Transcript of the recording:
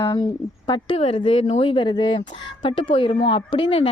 பட்டு வருது, நோய் வருது, பட்டு போயிருமோ அப்படின்னு.